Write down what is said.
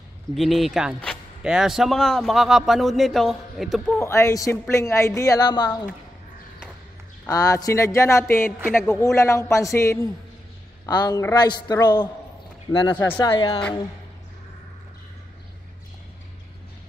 Giniikan. Kaya sa mga makakapanood nito, ito po ay simpleng idea lamang. At sinadya natin, pinagkukulan ng pansin ang rice straw na nasasayang.